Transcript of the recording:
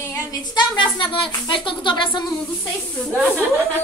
Amém. Dá um abraço na dona. Faz quando eu tô abraçando o mundo, vocês tudo.